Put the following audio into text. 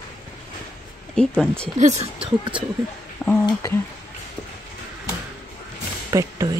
ई कौन छी? This is a dog toy. Oh, okay. Pet toy.